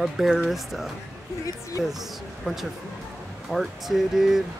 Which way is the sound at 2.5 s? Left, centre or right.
Centre.